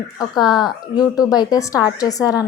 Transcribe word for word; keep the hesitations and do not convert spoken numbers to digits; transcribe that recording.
ఒక యూట్యూబ్ అయితే స్టార్ట్ చేశారు.